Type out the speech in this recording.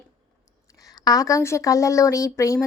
ఆకాంక్ష కళ్ళల్లోని ప్రేమ.